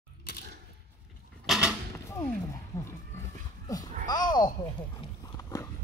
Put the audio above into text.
Oh!